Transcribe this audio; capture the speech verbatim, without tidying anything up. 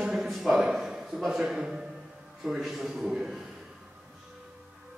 Taki przypadek. Zobaczcie, jak ten człowiek się zachowuje.